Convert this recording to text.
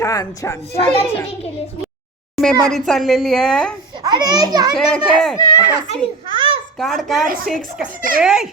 छान छान छान छान. मेमरी चाललेली आहे. खेळ खेळ आता. काढ काढ, सिक्स. ए.